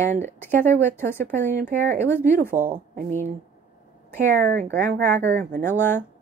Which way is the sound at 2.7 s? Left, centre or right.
Right.